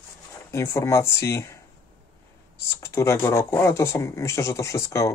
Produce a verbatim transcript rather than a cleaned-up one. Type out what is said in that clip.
Informacji z którego roku, ale to są, myślę, że to wszystko.